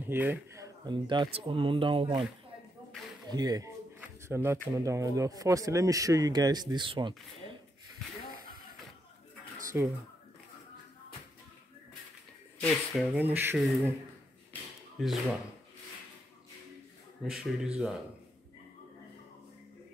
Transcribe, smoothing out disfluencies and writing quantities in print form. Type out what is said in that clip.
Here, and that's another one here. So that's another one. But first, let me show you guys this one. So first, let me show you this one. Let me show you this one.